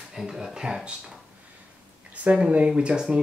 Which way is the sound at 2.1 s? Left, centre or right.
Right.